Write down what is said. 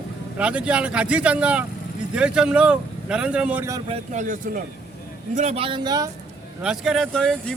రాజకీయాలకు అతీతంగా ఈ దేశంలో నరేంద్ర మోడీ గారు ప్రయత్నాలు చేస్తున్నారు. ఇందులో భాగంగా లష్కర్.